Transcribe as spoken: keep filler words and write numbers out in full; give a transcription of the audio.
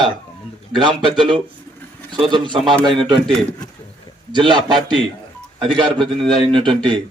గ్రామ పెద్దలు, సోదరులు సమానులైనటువంటి జిల్లా పార్టీ అధికార ప్రతినిధి అయినటువంటి.